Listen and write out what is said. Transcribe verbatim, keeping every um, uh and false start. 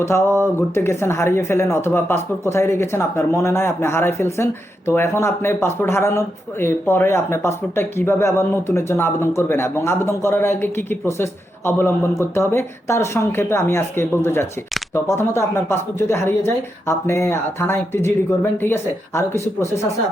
কোথাও ঘুরতে গেছেন, হারিয়ে ফেলেন, অথবা পাসপোর্ট কোথায় রেখেছেন আপনার মনে নাই, আপনি হারাই ফেলছেন। তো এখন আপনি পাসপোর্ট হারানোর পরে আপনি পাসপোর্টটা কিভাবে আবার নতুনের জন্য আবেদন করবেন এবং আবেদন করার আগে কি কি প্রসেস অবলম্বন করতে হবে তার সংক্ষেপে আমি আজকে বলতে যাচ্ছি। তো প্রথমত আপনার পাসপোর্ট যদি হারিয়ে যায়, আপনি থানায় একটি জিডি করবেন, ঠিক আছে। আরও কিছু প্রসেস আছে।